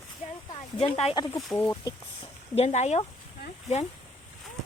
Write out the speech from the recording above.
Diyan tayo. Diyan tayo. Aray ko, putiks. Diyan tayo? Ha? Diyan?